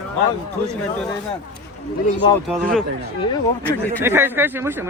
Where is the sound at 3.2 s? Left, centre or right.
Centre.